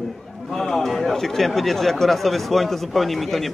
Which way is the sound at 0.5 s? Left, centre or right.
Centre.